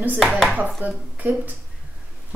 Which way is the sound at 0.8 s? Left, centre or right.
Right.